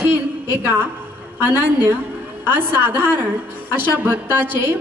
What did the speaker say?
एका अनन्य असाधारण अशा भक्ताचे.